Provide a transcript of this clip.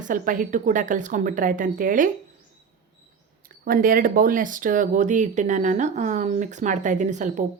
ಸ್ವಲ್ಪ ಹಿಟ್ಟು ಕೂಡ ಕಲಿಸ್ಕೊಂಡ್ಬಿಟ್ರೆ ಆಯ್ತು ಅಂತೇಳಿ ಒಂದೆರಡು ಬೌಲ್ನಷ್ಟು ಗೋಧಿ ಹಿಟ್ಟನ್ನು ನಾನು ಮಿಕ್ಸ್ ಮಾಡ್ತಾಯಿದ್ದೀನಿ. ಸ್ವಲ್ಪ ಉಪ್ಪು.